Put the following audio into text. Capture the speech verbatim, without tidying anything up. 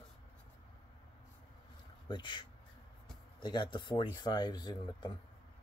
Which they got the forty-fives in with them.